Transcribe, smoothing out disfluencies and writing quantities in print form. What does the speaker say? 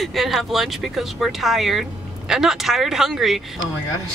And have lunch because we're tired. And not tired, hungry. Oh my gosh.